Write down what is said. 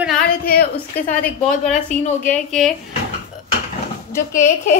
बना रहे थे उसके साथ एक बहुत बड़ा सीन हो गया है कि जो केक है।